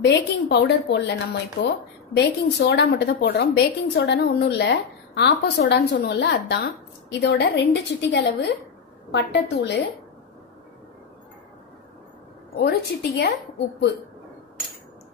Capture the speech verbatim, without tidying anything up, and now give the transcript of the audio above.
Baking powder போடல, நம்ம இப்போ பேக்கிங் சோடா மட்டும் தான் போடுறோம். பேக்கிங் சோடான்னு ஒன்றும் இல்லை, ஆப்ப சோடான்னு சொன்னோம்ல அதுதான். இதோட ரெண்டு சிட்டிகை அளவு பட்டைத்தூள், ஒரு சிட்டிகை உப்பு.